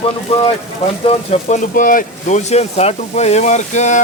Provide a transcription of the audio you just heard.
56 रुपये, 55, 56 रुपये, 260 रुपये हे मार्क.